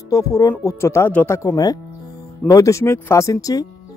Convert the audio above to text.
পূরণ উচ্চতা যথাক্রমে 9.5 ইঞ্চি।